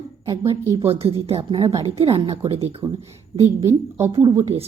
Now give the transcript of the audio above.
একবার এই পদ্ধতিতে আপনারা বাড়িতে রান্না করে দেখুন, দেখবেন অপূর্ব টেস্ট।